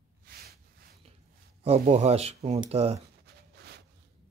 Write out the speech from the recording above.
Ó a borracha como tá.